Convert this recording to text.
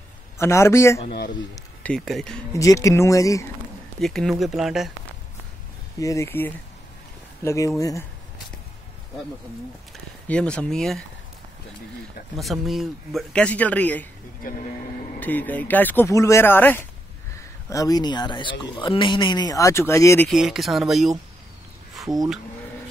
अनार भी है? अनार भी है। ठीक है। ये किन्नू है जी, ये किन्नू के प्लांट है, ये देखिए लगे हुए हैं। ये मौसमी है। मौसमी कैसी चल रही है? ठीक है। क्या इसको फूल वगैरह आ रहा है? अभी नहीं आ रहा है इसको। नहीं नहीं नहीं, आ चुका है। ये देखिए किसान भाइयों फूल।